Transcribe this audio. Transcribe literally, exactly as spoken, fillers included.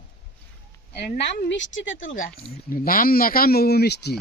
এর নাম মিষ্টি তেঁতুল গাছ। নাম না কাম মিষ্টি।